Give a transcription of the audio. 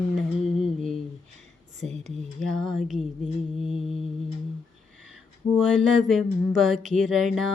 ನಿನ್ನಲ್ಲಿ ಸೆರೆಯಾಗಿದೆ. ಒಲವೆಂಬ ಕಿರಣ.